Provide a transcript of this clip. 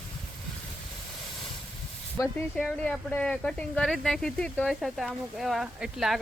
બધી શેવડી આપણે કટિંગ કરી જ નાખી હતી, તોય છતાં અમુક એવા એટલા.